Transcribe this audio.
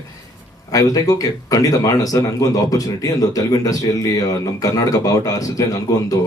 I was like, "Okay, ಖಂಡಿತ ಮಾಡೋಣ sir, ನನಗೂ ಒಂದು ಆಪರ್ಚುನಿಟಿ, ಒಂದು ತೆಲುಗು ಇಂಡಸ್ಟ್ರಿಯಲ್ಲಿ ನಮ್ಮ ಕರ್ನಾಟಕ ಬಾವುಟ ಆರಿಸಿದ್ರೆ ನನಗೂ ಒಂದು.